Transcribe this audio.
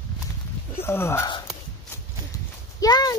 Yeah.